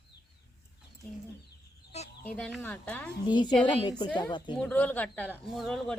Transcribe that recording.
ఇదన్నమాట. 3 రోజులు కట్టాలి. 3 రోజులు.